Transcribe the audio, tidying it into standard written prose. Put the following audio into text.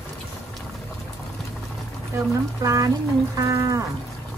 เติมน้ำปลานิดนึงค่ะ